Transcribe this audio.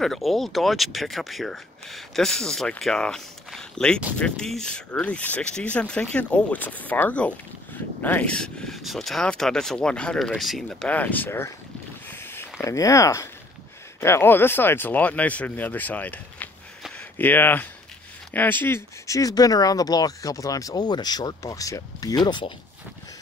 An old Dodge pickup here. This is like late 50s, early 60s, I'm thinking. Oh, it's a Fargo. Nice. So it's a half ton. That's a 100. I seen the badge there. And yeah. Yeah, oh, this side's a lot nicer than the other side. Yeah. Yeah, she's been around the block a couple times. Oh, and a short box yet. Beautiful.